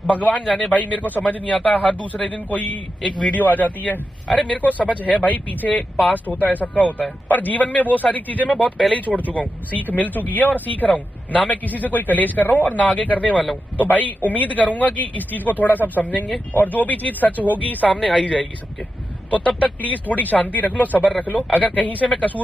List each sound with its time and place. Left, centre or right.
0.0 s a man's voice: left
18.1 s a man's voice: left